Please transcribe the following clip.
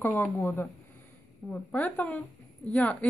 Около года. Вот, поэтому я